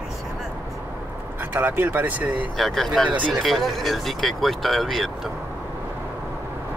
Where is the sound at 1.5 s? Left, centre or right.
Right.